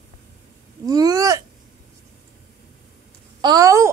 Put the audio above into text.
Oh.